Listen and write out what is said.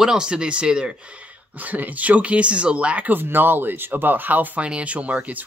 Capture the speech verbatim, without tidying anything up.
What else did they say there? It showcases a lack of knowledge about how financial markets